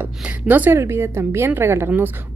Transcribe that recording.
No se olvide también regalarnos